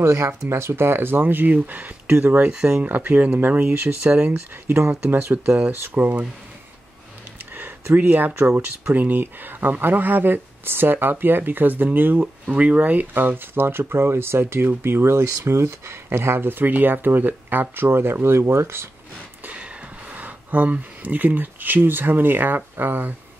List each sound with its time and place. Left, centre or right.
0.0 s speech: right
0.5 s speech: right
2.6 s speech: right
7.5 s a sound: right
8.4 s speech: right
19.5 s a sound: right
20.7 s speech: right